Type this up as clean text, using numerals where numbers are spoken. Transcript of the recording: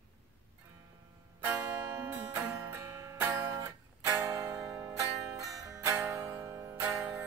(no speech)